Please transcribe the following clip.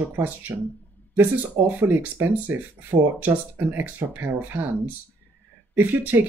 Question. This is awfully expensive for just an extra pair of hands. If you take